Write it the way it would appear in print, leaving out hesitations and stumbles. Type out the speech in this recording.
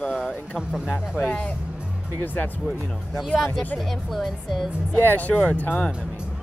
and come from that place. Right. Because that's where, you know, that was my You have different history. influences. Yeah, sure, a ton. I mean.